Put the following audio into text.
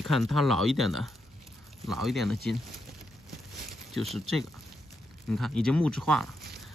看它老一点的茎，就是这个，你看已经木质化了。